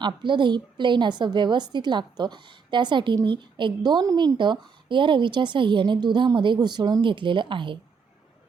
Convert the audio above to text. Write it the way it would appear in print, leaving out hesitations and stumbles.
आपलं दही प्लेन असं व्यवस्थित लागतं. त्यासाठी मी 1-2 मिनटं या रवीच्या साह्याने दुधामध्ये घुसळून घेतलेलं आहे.